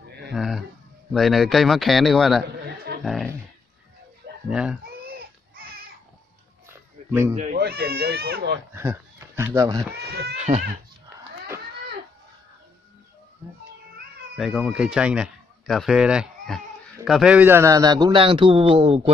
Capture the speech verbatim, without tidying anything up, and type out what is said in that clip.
À, đây là cái cây mắc khén đấy các bạn ạ. Đấy. Nhá. Mình Ôi, tiền rơi xuống rồi. Dạ vâng. Đây có một cây chanh này, cà phê đây. Cà phê bây giờ là, là cũng đang thu vụ cuối.